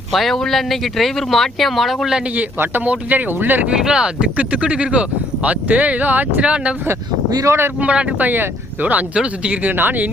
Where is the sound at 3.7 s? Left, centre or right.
Centre.